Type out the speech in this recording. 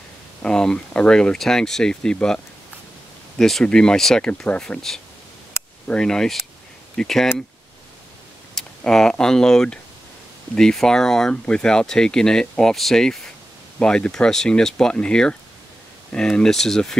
a regular tang safety, but this would be my second preference. Very nice. You can unload the firearm without taking it off safe by depressing this button here, and this is a